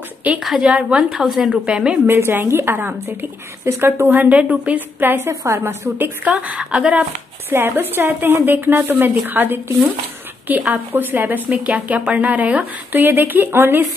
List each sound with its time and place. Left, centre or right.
0.4 s a woman's voice: centre
2.0 s a woman's voice: right
6.2 s a woman's voice: centre
7.4 s a woman's voice: right